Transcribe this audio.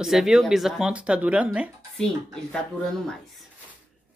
Você viu, Bisa, quanto tá durando, né? Sim, ele tá durando mais.